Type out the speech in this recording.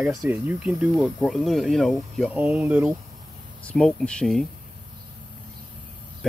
Like I said, you can do a little, you know, your own little smoke machine.